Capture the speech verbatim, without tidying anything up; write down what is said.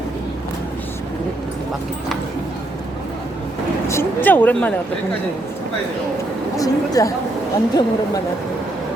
아씨, 모르겠다. 맞겠다. 진짜 오랜만에 왔다, 동대문. 진짜 완전 오랜만에 왔다.